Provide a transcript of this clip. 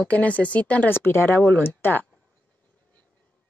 Que necesitan respirar a voluntad.